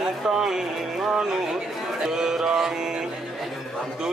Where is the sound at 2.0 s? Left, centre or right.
Centre.